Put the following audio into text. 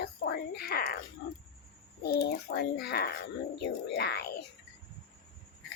คนถามอยู่หลาย